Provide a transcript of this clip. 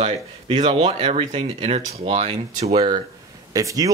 Because I want everything to intertwine to where if you